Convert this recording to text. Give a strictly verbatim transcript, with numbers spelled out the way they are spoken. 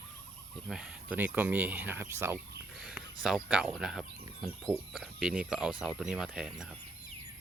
เห็นไหมตัวนี้ก็มีนะครับเสา เสาเก่านะครับ มันผุปีนี้ก็เอาเสาตัวนี้มาแทนนะครับ